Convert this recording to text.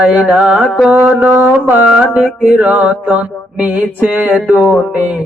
না কোনো মানিক রতন মিছে দুনিয়ায়।